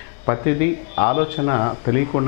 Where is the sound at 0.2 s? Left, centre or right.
Left.